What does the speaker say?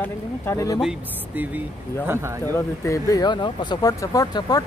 Channel mo? Babes TV. Yun, Cholo TV, yun, no? Pa-support, support, support.